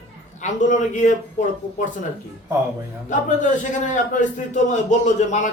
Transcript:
আন্দোলনে গিয়ে পড়ছেন আর কি। হ্যাঁ ভাই। তো আপনার তো সেখানে আপনার স্ত্রী তো বললো যে মানা।